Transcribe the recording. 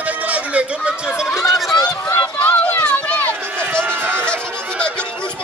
De leiding neemt hoor, met Van der Broek in de middenkant. Aan de buitenkant is het de man van de Koopmachtoon. Die gaat zo ook weer bij Björn.